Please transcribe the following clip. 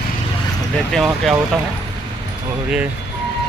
देखते हैं वहाँ क्या होता है। और ये।